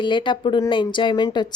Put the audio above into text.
వెళ్ళేటప్పుడు ఉన్న ఎంజాయ్మెంట్.